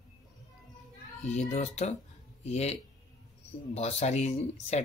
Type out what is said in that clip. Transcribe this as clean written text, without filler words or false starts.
ये दोस्तों ये बहुत सारी सेट।